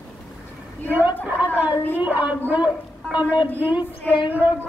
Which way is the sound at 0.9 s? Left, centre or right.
Right.